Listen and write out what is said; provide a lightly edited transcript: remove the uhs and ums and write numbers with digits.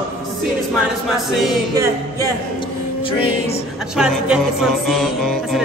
Scene is mine, it's my scene. Yeah. Dreams. I tried to get this unseen. I said.